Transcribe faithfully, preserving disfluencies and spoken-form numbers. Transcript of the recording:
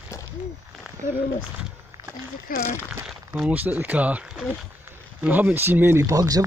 We're almost at the car. Almost at the car. And I haven't seen many bugs, have